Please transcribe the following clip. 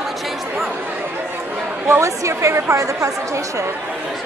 Change the world. What was your favorite part of the presentation?